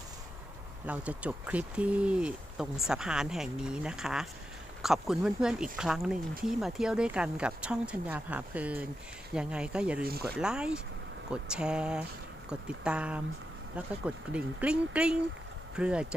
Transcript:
เราจะจบคลิปที่ตรงสะพานแห่งนี้นะคะ ขอบคุณเพื่อนๆอีกครั้งหนึ่งที่มาเที่ยวด้วยกันกับช่องชัญญาพาเพลิน ยังไงก็อย่าลืมกดไลค์ กดแชร์ กดติดตาม แล้วก็กดกริ่งกริ๊งกริ๊งเพื่อจะ